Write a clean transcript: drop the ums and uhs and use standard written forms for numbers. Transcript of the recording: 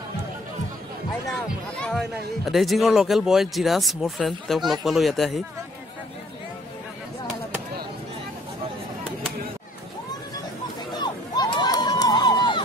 ডেইজিঙৰ local বয় জিৰাজ, মোৰ friend, তেওঁক log পালোঁ ইয়াতে আহি।